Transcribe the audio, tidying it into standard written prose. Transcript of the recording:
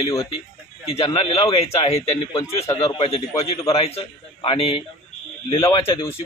होती की ज्यांना लिलाव घ्यायचा आहे त्यांनी 25,000 रुपयाचं डिपॉझिट भरायचं आणि लिलावाच्या दिवशी.